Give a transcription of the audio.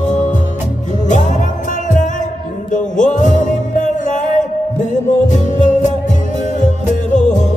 You right on my life, you're the one in my life. 내 모든 걸 다 잃는데도.